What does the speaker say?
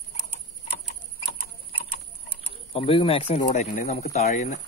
Pump maximum load ആയിട്ടുണ്ട്. നമുക്ക് താഴെ നിന്ന്